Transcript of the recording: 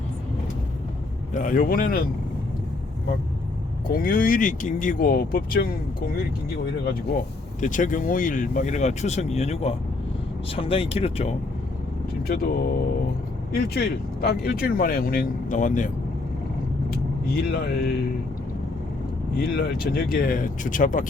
야, 요번에는 막 공휴일이 낑기고 법정 공휴일이 낑기고 이래가지고 대체 경호일 막 이래가 추석 연휴가 상당히 길었죠. 지금 저도 일주일, 딱 일주일 만에 운행 나왔네요. 2일날 저녁에 주차.